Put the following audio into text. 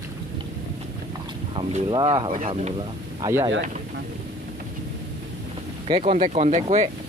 Alhamdulillah, alhamdulillah. Aya ya. Oke, kontak-kontak we.